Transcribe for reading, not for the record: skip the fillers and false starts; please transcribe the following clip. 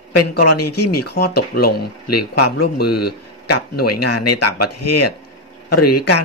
เป็นกรณีที่มีข้อตกลงหรือความร่วมมือกับหน่วยงานในต่างประเทศ หรือการ